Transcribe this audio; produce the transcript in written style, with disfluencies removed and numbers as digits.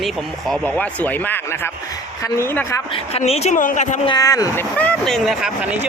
นี่ผมขอบอกว่าสวยมากนะครับ คันนี้นะครับ คันนี้ชั่วโมงการทำงานเดี๋ยวแป๊บหนึ่งนะครับ คันนี้ชั่ว